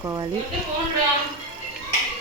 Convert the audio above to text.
కోవాలి.